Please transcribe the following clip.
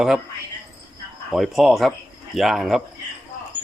ครับ หอยพ่อครับย่างครับ